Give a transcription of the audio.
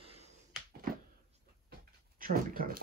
Trying to be kind of